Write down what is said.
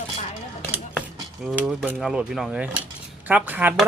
เออเบิ่งเอาโหลดพี่น้องเอ้ย ครับขาดบ่